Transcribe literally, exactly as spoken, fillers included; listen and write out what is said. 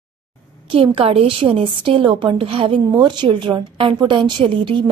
Kim Kardashian is still open to having more children and potentially remarrying.